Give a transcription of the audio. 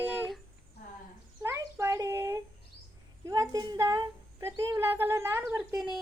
Like ಮಾಡಿ. ಇವತ್ತಿಂದ ಪ್ರತಿ ವ್ಲಾಗಲ್ಲೂ ನಾನು ಬರ್ತೀನಿ.